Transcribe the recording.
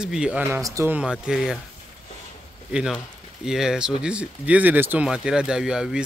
Be an stone material, you know. Yeah, so this is the stone material that we are using.